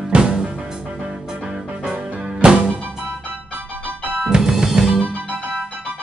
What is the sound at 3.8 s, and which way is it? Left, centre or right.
Music, right.